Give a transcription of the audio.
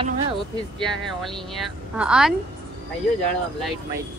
હે ઓફિસ ક્યાં હે ઓલી હે? હા, અન આયો જાણવા લાઈટ માઈટ.